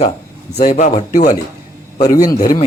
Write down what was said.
जैबा भट्टीवाले, परवीन धर्मे.